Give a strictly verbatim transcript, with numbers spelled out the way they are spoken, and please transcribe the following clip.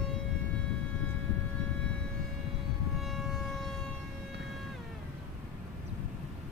(no speech)